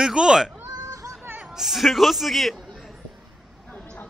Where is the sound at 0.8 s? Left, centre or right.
Right.